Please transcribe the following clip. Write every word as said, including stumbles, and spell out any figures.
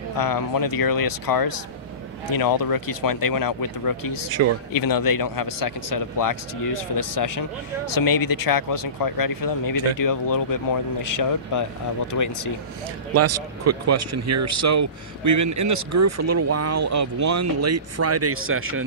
Um, one of the earliest cars. You know, all the rookies went, they went out with the rookies. Sure. Even though they don't have a second set of blacks to use for this session. So maybe the track wasn't quite ready for them. Maybe Okay. they do have a little bit more than they showed, but uh, we'll have to wait and see. Last quick question here. So we've been in this groove for a little while of one late Friday session.